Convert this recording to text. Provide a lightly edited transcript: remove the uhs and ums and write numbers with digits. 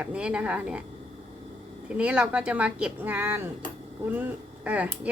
บนี้นะคะเนี่ย ทีนี้เราก็จะมาเก็บงานกุ้นเ